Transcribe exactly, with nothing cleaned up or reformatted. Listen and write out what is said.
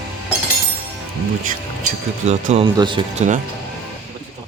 Bu çık çıkık zaten, onu da söktün ha.